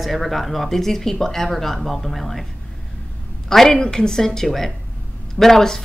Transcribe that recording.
ever got involved. These people ever got involved in my life. I didn't consent to it, but I was